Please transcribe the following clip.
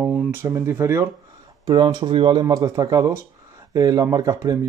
Un segmento inferior, pero eran sus rivales más destacados, las marcas premium.